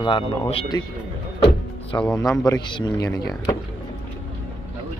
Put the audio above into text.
Larni ochdik. Salondan bir kishi mingan ekan.